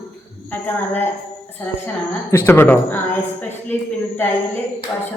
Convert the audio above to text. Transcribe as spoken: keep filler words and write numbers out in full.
ഒക്കെ നല്ല സെലക്ഷനാണ്. ഇഷ്ടപ്പെട്ടോ? ആ, എസ്പെഷ്യലി പിന്നെ ടൈല് വാഷ്.